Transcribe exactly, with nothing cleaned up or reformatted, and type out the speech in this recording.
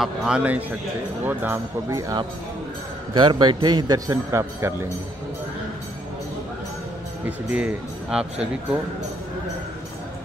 आप आ नहीं सकते, वो धाम को भी आप घर बैठे ही दर्शन प्राप्त कर लेंगे। इसलिए आप सभी को।